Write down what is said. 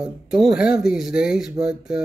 Don't have these days, but